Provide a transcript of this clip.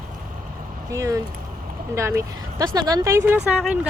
Ayun. Ang dami. Tapos nagantay sila sa akin.